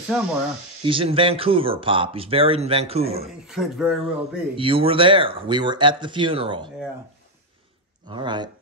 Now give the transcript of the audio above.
Somewhere. He's in Vancouver, Pop. He's buried in Vancouver. It could very well be. You were there. We were at the funeral. Yeah. All right.